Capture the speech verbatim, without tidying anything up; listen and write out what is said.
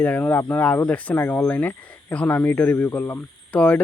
জায়গার মধ্যে আপনারা আরও দেখছেন আগে অনলাইনে, এখন আমি এটা রিভিউ করলাম। তো এটা।